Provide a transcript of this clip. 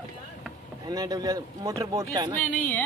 NIW motor boat का है ना? नहीं है।